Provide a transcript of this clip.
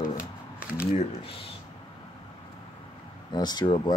Years. Mastira Black.